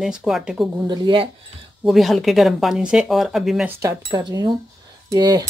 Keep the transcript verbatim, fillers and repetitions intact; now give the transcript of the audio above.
इसको आटे को गूंद लिया है, वो भी हल्के गर्म पानी से, और अभी मैं स्टार्ट कर रही हूँ ये।